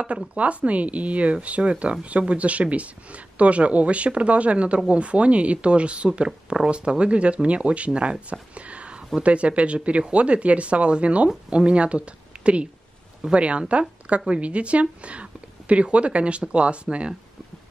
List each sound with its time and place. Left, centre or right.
0.3 s speech: right
13.3 s speech: right